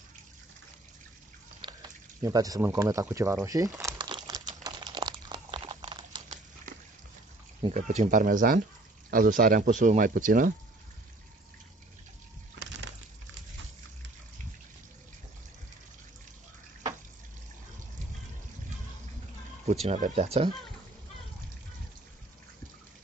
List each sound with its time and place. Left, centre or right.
1.6 s speech: centre
3.4 s crumpling: centre
7.6 s speech: right
19.7 s speech: right